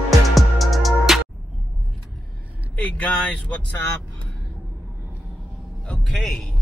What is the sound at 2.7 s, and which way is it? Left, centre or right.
Speech, centre.